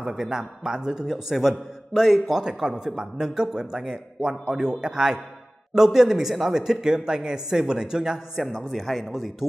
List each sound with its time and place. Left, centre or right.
0.0 s a man's voice: centre
2.3 s a man's voice: centre
8.6 s a man's voice: centre